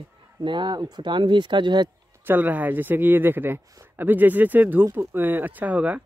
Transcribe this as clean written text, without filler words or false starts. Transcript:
नया फुटान भी इसका जो है चल रहा है, जैसे कि ये देख रहे हैं। अभी जैसे जैसे धूप अच्छा होगा।